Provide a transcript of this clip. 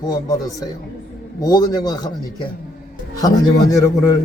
구원받으세요. 모든 영광 하나님께. 하나님은 여러분을.